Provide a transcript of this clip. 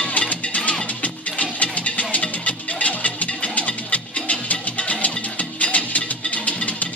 (no speech)